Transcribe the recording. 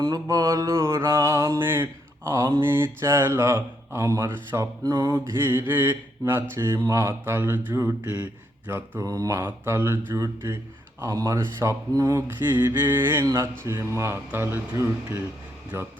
বলরামের আমি চেলা, আমার স্বপ্ন ঘিরে নাচে মাতাল জুটে, যত মাতাল জুটে। আমার স্বপ্ন ঘিরে নাচে মাতাল জুটে, যত।